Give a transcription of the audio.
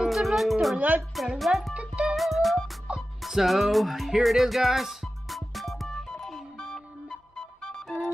So here it is, guys.